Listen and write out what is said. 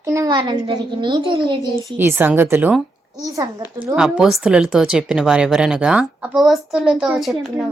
వారందరికీ తెలియజేసి ఈ సంగతులు ఈ సంగతులు అపోస్తులతో చెప్పిన వారెవరనగా అపోస్తులతో చెప్పిన.